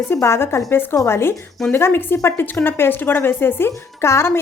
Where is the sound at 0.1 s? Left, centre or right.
Left.